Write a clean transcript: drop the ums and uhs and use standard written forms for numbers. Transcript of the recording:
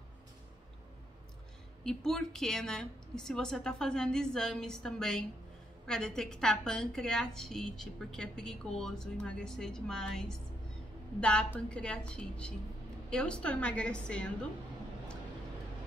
E por quê, né? E se você tá fazendo exames também pra detectar pancreatite, porque é perigoso emagrecer demais, dá pancreatite. Eu estou emagrecendo.